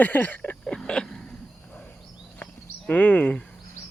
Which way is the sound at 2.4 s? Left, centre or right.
Left.